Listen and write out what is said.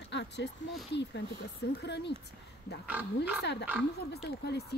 Acest motiv, pentru că sunt hrăniți. Dacă nu li s-ar da, nu vorbesc de o cale.